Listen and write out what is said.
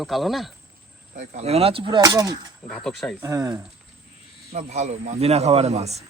কালো না, এখন আছে পুরো একদম ঘাতক সাইজ। হ্যাঁ, না ভালো মাছ, বিনা খাবারের মাছ।